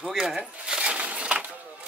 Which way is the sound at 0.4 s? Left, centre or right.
Centre.